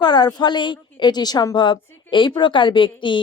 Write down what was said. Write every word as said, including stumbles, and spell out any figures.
করার ফলেই এটি সম্ভব। এই প্রকার ব্যক্তি।